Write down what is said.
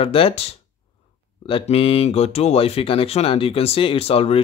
After that, let me go to Wi-Fi connection, and you can see it's already